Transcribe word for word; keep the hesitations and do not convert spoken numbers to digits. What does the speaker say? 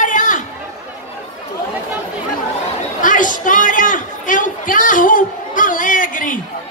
A história é um carro alegre.